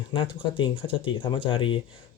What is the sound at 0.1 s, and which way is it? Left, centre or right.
Speech, left.